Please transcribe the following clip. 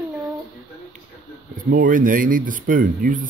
There's more in there. You need the spoon. Use the